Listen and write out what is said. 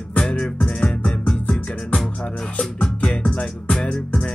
Veteran, that means you gotta know how to chew the get like a veteran.